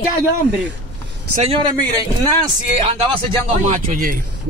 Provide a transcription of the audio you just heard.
Ya, hombre. Señores, miren, Nancy andaba acechando a Macho, ye.